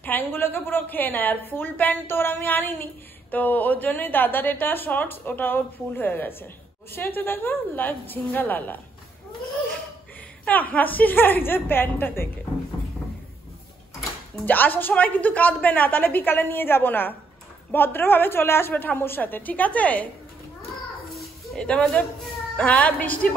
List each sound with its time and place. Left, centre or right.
0.0 s a woman's voice: left
10.4 s a woman's voice: left
14.4 s a woman's voice: left
21.5 s a woman's voice: centre